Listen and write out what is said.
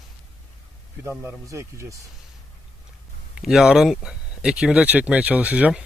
Fidanlarımızı ekeceğiz. Yarın ekimi de çekmeye çalışacağım.